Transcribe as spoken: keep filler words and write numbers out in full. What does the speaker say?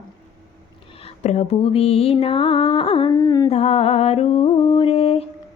પ્રભુ વિના અંધારું રે.